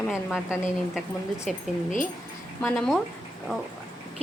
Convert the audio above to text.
అనమాట నేను ఇంతకుముందు చెప్పింది. మనము.